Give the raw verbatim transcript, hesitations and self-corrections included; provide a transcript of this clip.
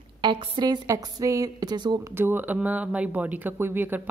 X-rays, x ray जैसे जो हमारी बॉडी का कोई भी अगर।